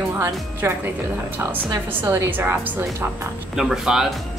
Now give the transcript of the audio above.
Directly through the hotel. So their facilities are absolutely top-notch. Number 5,